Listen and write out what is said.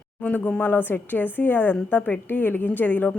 ముందు గుమ్మాలో సెట్ చేసి అదంతా పెట్టి వెలిగించేది. ఈలోపు.